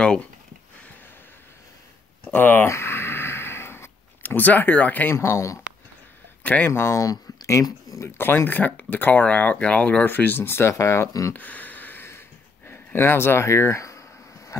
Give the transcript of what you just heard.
Was out here. I came home, cleaned the car out, got all the groceries and stuff out, and I was out here.